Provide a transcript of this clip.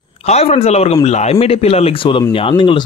Hi friends, എല്ലാവർക്കും live media പിള്ളേരിലേക്ക് സ്വാഗതം. ഞാൻ നിങ്ങളുടെ